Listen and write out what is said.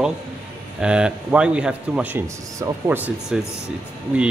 Why we have two machines? So of course, we